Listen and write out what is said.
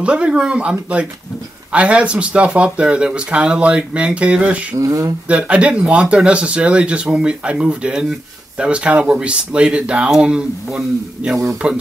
Living room, I'm like, I had some stuff up there that was kind of like man cave-ish that I didn't want there necessarily. Just when I moved in, that was kind of where we laid it down when, you know, we were putting